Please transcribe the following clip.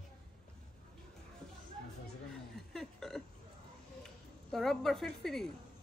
To rubber free free.